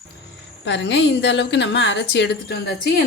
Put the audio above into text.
பாருங்கள், இந்த அளவுக்கு நம்ம அரைச்சி எடுத்துகிட்டு வந்தாச்சு.